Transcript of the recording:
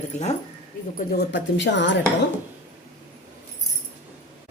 எடுக்கலாம். இது கொஞ்சம் ஒரு 10 நிமிஷம் ஆறட்டும்.